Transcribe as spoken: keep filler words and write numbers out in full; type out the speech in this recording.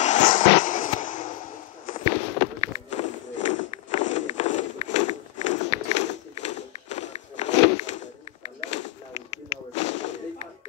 La última versión.